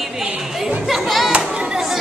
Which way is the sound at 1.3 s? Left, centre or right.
Centre.